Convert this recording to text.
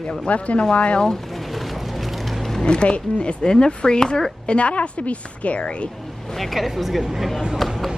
We haven't left in a while. And Peyton is in the freezer, and that has to be scary. That kind of feels good.